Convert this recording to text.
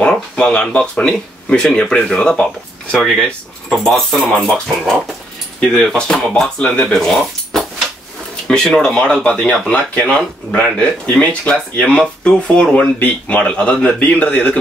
போகிறோம். வாங்க அன்பாக்ஸ் பண்ணி மிஷின் எப்படி இருக்கிறத பார்ப்போம். So okay guys, இப்போ பாக்ஸை நம்ம அன்பாக்ஸ் பண்ணுறோம். இது ஃபர்ஸ்ட் நம்ம பாக்ஸ்லேருந்தே போயிடுவோம். மிஷினோட மாடல் பார்த்தீங்க அப்படின்னா Canon brand image class MF241D model. அதாவது இந்த டின்றது எதுக்கு